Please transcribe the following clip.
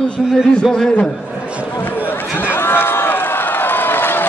Զինված զորերը։